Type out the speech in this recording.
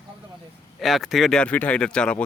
1 থেকে 1.5 ফিট হাইটের চারা।